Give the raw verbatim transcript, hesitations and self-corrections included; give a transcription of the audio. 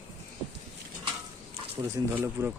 Polythene ধরলে পুরো।